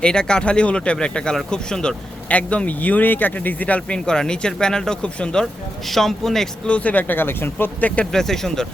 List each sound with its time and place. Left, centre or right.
0.0 s speech: centre
2.3 s speech: left
5.9 s speech: centre
6.7 s speech: left
7.2 s speech: left
7.8 s speech: left
8.1 s speech: centre